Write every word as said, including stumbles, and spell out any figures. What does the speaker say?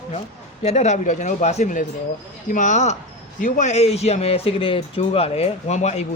နော်ပြန်တပ်ထားပြီးတော့ကျွန်တော်တို့ဘာစစ်မလဲဆိုတော့ဒီမှာသုညဒသမရှစ်ရှစ်ရှိရမယ် signal ကြိုးကလည်းတစ်ဒသမရှစ်